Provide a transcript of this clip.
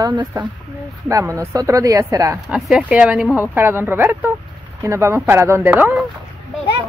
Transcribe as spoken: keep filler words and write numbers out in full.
¿Dónde están? Vámonos, otro día será. Así es que ya venimos a buscar a don Roberto y nos vamos para donde don Beto.